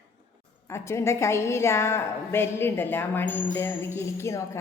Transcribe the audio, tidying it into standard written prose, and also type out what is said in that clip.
അച്ചുവിന്റെ കയ്യിൽ ആ ബെല്ലുണ്ടല്ലോ, ആ മണിയുണ്ട്, ഒന്ന് കിലുക്കി നോക്കാം.